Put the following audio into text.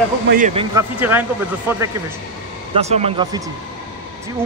Ja, guck mal hier, wenn Graffiti reinkommt, wird sofort weggewischt. Das war mein Graffiti. Die